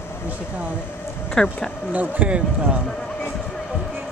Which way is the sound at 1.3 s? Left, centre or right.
Centre.